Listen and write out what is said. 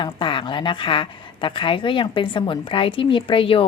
ต่างๆ แล้วนะคะ ตะไคร้ก็ยังเป็นสมุนไพรที่มีประโย